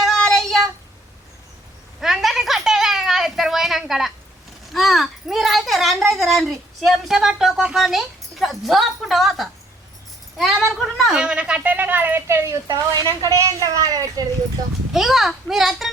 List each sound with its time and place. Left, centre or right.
0.2 s child singing: centre
2.0 s a sound: centre
4.7 s a child's voice: centre
11.1 s speech: centre; by 12.5 s right
12.6 s a woman's voice: right
13.2 s a child's voice: right
14.9 s a child's voice: centre